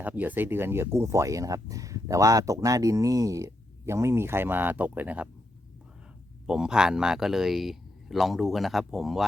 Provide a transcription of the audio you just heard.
ครับเหยื่อไส้เดือนเหยื่อกุ้งฝอยนะครับ แต่ว่าตกหน้าดินนี่ยังไม่มีใครมาตกเลยนะครับ ผมผ่านมาก็เลยลองดูกันนะครับ ผมว่า